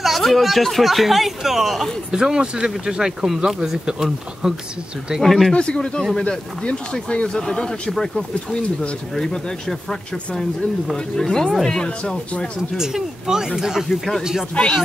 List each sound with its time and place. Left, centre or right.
0.0 s speech: centre
2.1 s speech: centre
5.2 s speech: centre
5.5 s speech: left
7.3 s speech: centre
9.1 s speech: centre
11.1 s speech: centre
12.7 s speech: centre